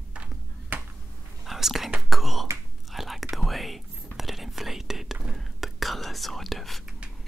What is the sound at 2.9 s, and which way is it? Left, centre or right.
Whispering, centre.